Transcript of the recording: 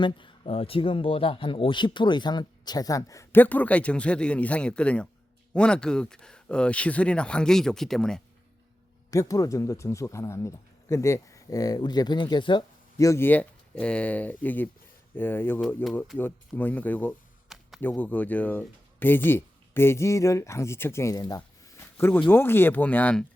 지금보다 한 50% 이상은 최소한 100%까지 정수해도 이건 이상이 없거든요. 워낙 시설이나 환경이 좋기 때문에 100% 정도 정수가 가능합니다. 근데 우리 대표님께서 여기에 여기 요거 뭡니까, 요거 배지를 항시 측정해야 된다. 그리고 여기에 보면.